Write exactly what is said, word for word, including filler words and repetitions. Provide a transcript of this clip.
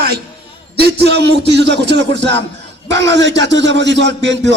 দ্বিতীয় মুক্তিযোদ্ধা ঘোষণা করছিলাম বাংলাদেশ জাতীয়তাবাদী দল বিএনপি।